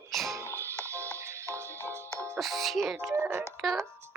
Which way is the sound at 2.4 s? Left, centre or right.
Centre.